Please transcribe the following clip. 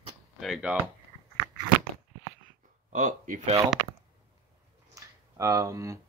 There you go. Oh, he fell.